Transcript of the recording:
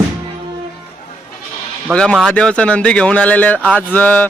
बघा, महादेवाचा नंदी घेऊन आलेले आज.